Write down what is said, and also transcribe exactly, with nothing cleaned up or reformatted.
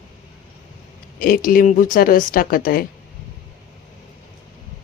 एक लिंबूचा रस टाकत आहे.